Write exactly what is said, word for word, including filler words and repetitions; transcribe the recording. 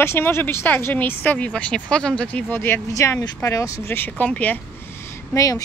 Właśnie może być tak, że miejscowi właśnie wchodzą do tej wody, jak widziałam już parę osób, że się kąpie, myją.